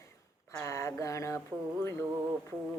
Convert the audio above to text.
ફાગણ ફૂલો.